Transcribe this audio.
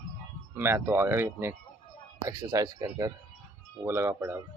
मैं तो आ गया अपनी एक्सरसाइज कर कर, वो लगा पड़ा।